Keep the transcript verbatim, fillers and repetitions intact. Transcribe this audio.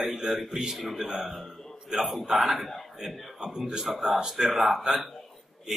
Il ripristino della, della fontana che è, appunto è stata sterrata.